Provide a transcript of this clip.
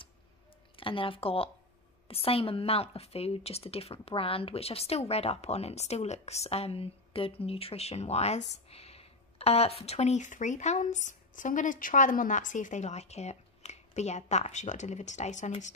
And then I've got the same amount of food, just a different brand, which I've still read up on and it still looks good nutrition-wise, for £23. So I'm going to try them on that, see if they like it. But yeah, that actually got delivered today, so I need to